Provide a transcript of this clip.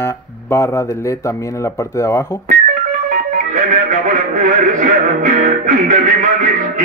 Barra de LED también en la parte de abajo. Se me acabó la fuerza de mi mano izquierda.